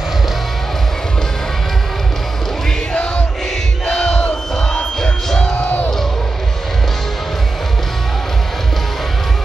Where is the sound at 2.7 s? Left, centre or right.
Centre.